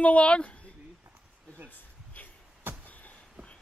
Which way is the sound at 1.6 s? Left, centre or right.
Left.